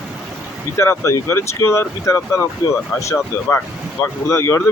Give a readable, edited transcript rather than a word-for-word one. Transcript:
Bir taraftan yukarı çıkıyorlar, bir taraftan atlıyorlar. Aşağı atlıyor. Bak, bak burada gördün.